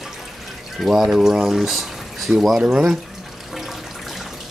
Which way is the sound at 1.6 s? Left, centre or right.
Centre.